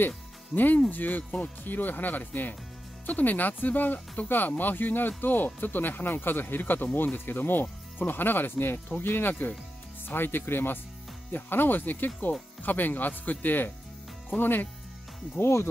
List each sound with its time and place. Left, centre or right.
0.6 s speech: left
1.6 s speech: left